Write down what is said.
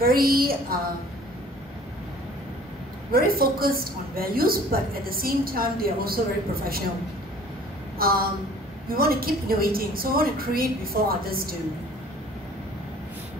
Very, very focused on values, but at the same time, they are also very professional. We want to keep innovating, so we want to create before others do.